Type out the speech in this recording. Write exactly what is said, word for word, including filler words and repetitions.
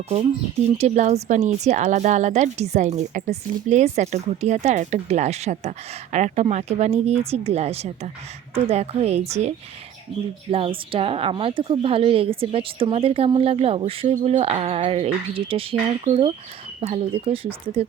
এরকম তিনটে ব্লাউজ বানিয়েছি আলাদা আলাদা ডিজাইনের, একটা স্লিভলেস, একটা ঘটি হাতা আর একটা গ্লাস হাতা, আর একটা মাকে বানিয়ে দিয়েছি গ্লাস হাতা। তো দেখো এই যে ব্লাউজটা আমার তো খুব ভালোই লেগেছে, বাট তোমাদের কেমন লাগলো অবশ্যই বলো, আর এই ভিডিওটা শেয়ার করো। ভালো থেকো, সুস্থ থেকো।